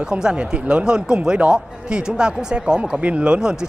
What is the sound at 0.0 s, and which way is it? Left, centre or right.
Speech, centre.